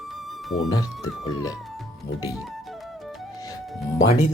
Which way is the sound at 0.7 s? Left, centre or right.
Centre.